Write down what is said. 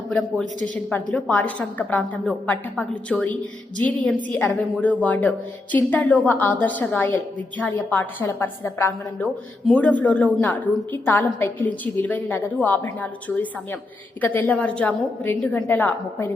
పురం police station పరిధిలో పారిశ్రామిక ప్రాంతంలో పట్టపగలు చోరీ. జీవీఎంసీ 63 వార్డు చింతల్లోవ ఆదర్శ రాయల్ విద్యాలయ పాఠశాల పరిసర ప్రాంగణంలో మూడో ఫ్లోర్లో ఉన్న రూమ్ కి తాళం పెక్కిలించి విలువైన నగదు, ఆభరణాలు చోరీ సమయం ఇక తెల్లవారుజాము 2:30.